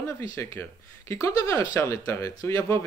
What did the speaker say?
נביא שקר. כי כל דבר אפשר לתרץ, הוא יבוא.